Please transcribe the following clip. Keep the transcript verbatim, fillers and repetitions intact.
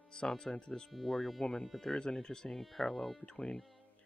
Sansa into this warrior woman, but there is an interesting parallel between